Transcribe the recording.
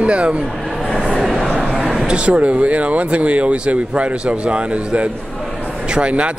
Just sort of, you know, one thing we always say we pride ourselves on is that try not